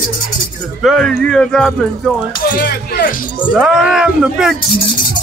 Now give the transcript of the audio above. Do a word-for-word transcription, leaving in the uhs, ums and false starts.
The thirty years I've been doing it. But I am the big chief.